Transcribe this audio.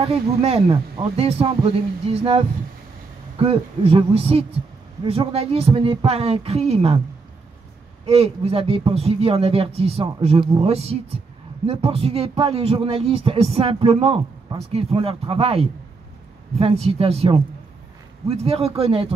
Vous-même, en décembre 2019, que, je vous cite, le journalisme n'est pas un crime. Et vous avez poursuivi en avertissant, je vous recite, ne poursuivez pas les journalistes simplement parce qu'ils font leur travail. Fin de citation. Vous devez reconnaître